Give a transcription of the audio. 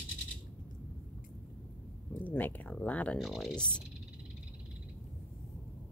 He's making a lot of noise.